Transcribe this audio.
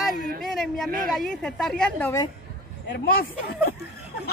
Ay, miren, mi amiga allí se está riendo, ¿ves? Hermosa.